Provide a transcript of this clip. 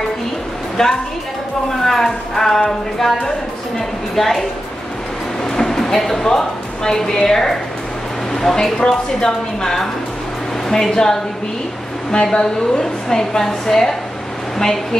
Party. Dahil ito po ang mga regalo na gusto niya ibigay. Ito po, may bear. Okay, proxy daw ni ma'am. May Jollibee, may balloons, may pansit, may cake.